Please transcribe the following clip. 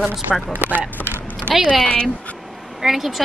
Little sparkles, but anyway, we're gonna keep showing.